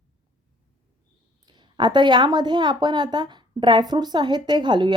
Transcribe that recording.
आता यामध्ये आपण आता ड्रायफ्रूट्स आहेत ते घालूया.